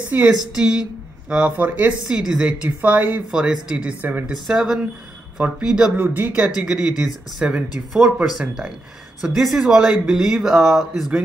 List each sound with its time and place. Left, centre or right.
0.1 s speech: right
0.6 s speech: centre
2.0 s speech: centre
4.5 s speech: centre
6.0 s speech: right; by 10.5 s centre
10.5 s speech: right